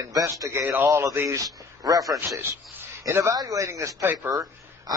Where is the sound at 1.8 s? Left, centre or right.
Right.